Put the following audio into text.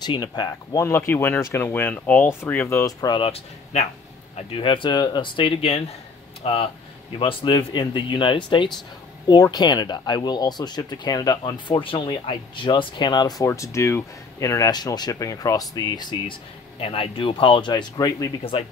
Tinapack. One lucky winner is going to win all three of those products. Now, I do have to state again, you must live in the United States or Canada. I will also ship to Canada. Unfortunately, I just cannot afford to do international shipping across the seas, and I do apologize greatly because I